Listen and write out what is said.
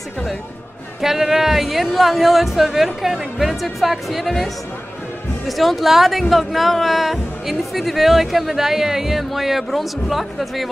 Hartstikke leuk. Ik ha der jierrenlang hiel hurd foar wurke en ik bin natuerlik faak fjirde west. Dus de ûntlading dat ik no yndividueel ik heb medaille hier in moaie bronzen plak, dat wie.